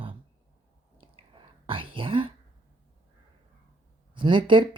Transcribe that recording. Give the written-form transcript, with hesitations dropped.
А я з нетерпінням.